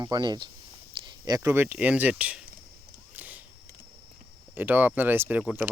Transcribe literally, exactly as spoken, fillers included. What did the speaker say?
কোম্পানির Acrobat MZ, এটাও আপনারা স্প্রে করতে।